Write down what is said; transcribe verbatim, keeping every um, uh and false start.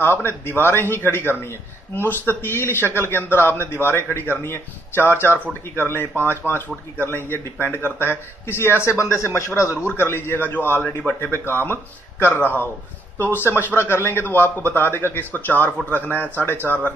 आपने दीवारें ही खड़ी करनी है, मुस्ततील शक्ल के अंदर आपने दीवारें खड़ी करनी है। चार चार फुट की कर लें, पाँच पाँच फुट की कर लें, ये डिपेंड करता है। किसी ऐसे बंदे से मशवरा ज़रूर कर लीजिएगा जो ऑलरेडी भट्टे पे काम कर रहा हो, तो उससे मशवरा कर लेंगे तो वो आपको बता देगा कि इसको चार फुट रखना है, साढ़े चार रखना।